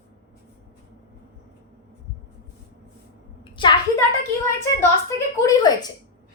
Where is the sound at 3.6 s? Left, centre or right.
Centre.